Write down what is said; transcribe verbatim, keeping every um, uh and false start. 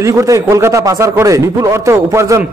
শিলিগুড়ি থেকে কলকাতা পাচার করে বিপুল অর্থ উপার্জন।